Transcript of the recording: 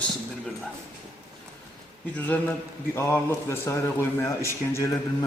Birbirine. Hiç üzerine bir ağırlık vesaire koymaya, işkenceyle bilmem.